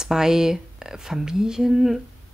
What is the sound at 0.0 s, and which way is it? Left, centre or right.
Speech, centre.